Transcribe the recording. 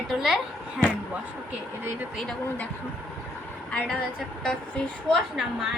ডেটলের hand wash. ওকে, এটা কোনো দেখানো। আর এটা হচ্ছে একটা ফেস ওয়াশ না। মা।